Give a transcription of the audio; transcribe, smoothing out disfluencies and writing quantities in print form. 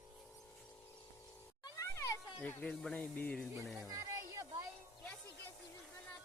એક રીલ બનાવી, બીજી રીલ બનાવી. ये भाई कैसी कैसी रील.